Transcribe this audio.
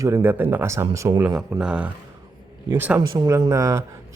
During that time, naka-Samsung lang ako na, yung Samsung lang na.